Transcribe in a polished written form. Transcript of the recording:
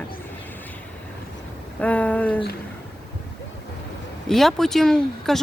Я потім кажу.